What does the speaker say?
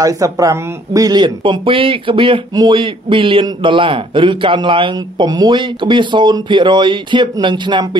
95 ប៊ីលាន 7.1 ប៊ីលានដុល្លារ ឬកើនឡើង 6.0% ធៀបនឹងឆ្នាំ